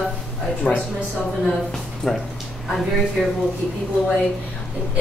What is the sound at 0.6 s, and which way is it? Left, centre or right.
Speech, centre.